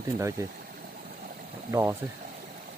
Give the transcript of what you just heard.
Tin đợi chị đò xí.